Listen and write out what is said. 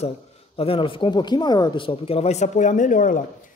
Tá vendo? Ela ficou um pouquinho maior, pessoal, porque ela vai se apoiar melhor lá.